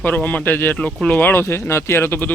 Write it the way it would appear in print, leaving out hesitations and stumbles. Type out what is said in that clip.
ફરવા માટે જે એટલો ખુલ્લો વાળો છે અને અત્યારે તો બધું.